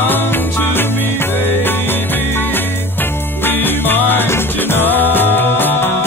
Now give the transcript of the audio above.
To me, baby, be mine tonight.